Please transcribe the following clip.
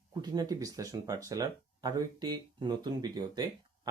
খুঁটিনাটি বিশ্লেষণ পাঠশালার আরও একটি নতুন ভিডিওতে।